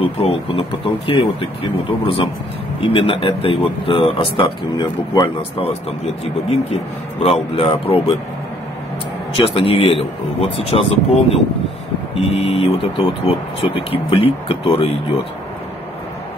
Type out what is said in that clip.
Проволоку на потолке, и вот таким вот образом, именно этой вот остатки у меня буквально осталось там 2-3 бобинки, брал для пробы, честно, не верил. Вот сейчас заполнил, и вот это вот все-таки блик, который идет.